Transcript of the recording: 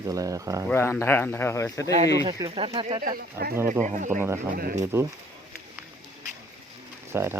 জ্বলাই ৰখা। পূৰা আন্ধাৰ আন্ধাৰ হৈ আছে দেই। আপোনালোকক সম্পূৰ্ণ দেখাম, ভিডিঅ'টো চাই থাকক।